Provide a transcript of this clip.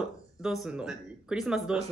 どうすんの？何？クリスマスどうすん